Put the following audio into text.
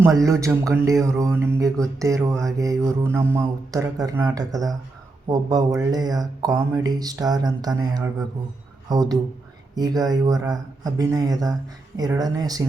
ಮಲ್ಲು ಜಮಖಂಡಿಯವರು ನಿಮಗೆ ಗೊತ್ತೇ ಇರುವ ಹಾಗೆ ಇವರು ನಮ್ಮ ಉತ್ತರ ಕರ್ನಾಟಕದ ಒಬ್ಬ ಒಳ್ಳೆಯ ಕಾಮಿಡಿ ಸ್ಟಾರ್ ಅಂತಲೇ ಹೇಳಬೇಕು. ಹೌದು, ಈಗ ಇವರ ಅಭಿನಯದ ಎರಡನೇ ಸಿನಿಮಾ.